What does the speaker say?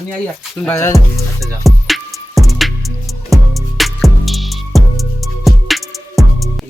আমি আইয়া, তুমি বাজারে যাও। আচ্ছা, যাও।